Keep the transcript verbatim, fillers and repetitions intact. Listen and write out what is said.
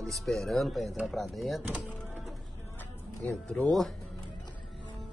Esperando para entrar para dentro. Entrou.